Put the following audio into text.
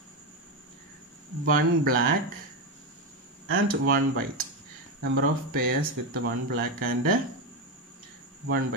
One black and one white. Number of pairs with one black and one white.